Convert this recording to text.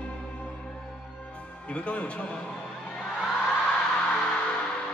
你们刚刚有唱吗？